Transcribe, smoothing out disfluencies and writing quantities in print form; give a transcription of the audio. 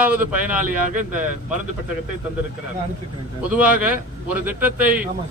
பயனாளியாக இந்த மருந்து பெட்டகத்தை தந்திருக்கிறார். பொதுவாக ஒரு திட்டத்தை